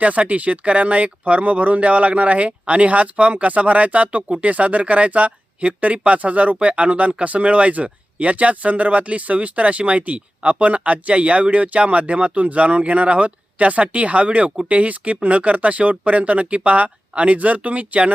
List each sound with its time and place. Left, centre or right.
0.0 s speech: right
12.5 s speech: right